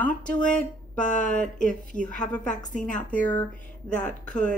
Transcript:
Not do it, but if you have a vaccine out there that could